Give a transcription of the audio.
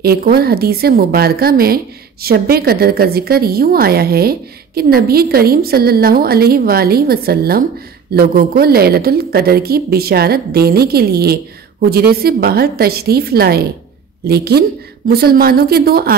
एक और हदीस मुबारका में शब क़द्र का ज़िक्र यूँ आया है कि नबी करीम सल्लल्लाहु अलैहि वसल्लम लोगों को लैलतुल क़द्र की बिशारत देने के लिए हुजरे से बाहर तशरीफ़ लाए, लेकिन मुसलमानों के दो।